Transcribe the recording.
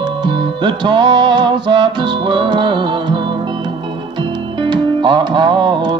The toils of this world are all.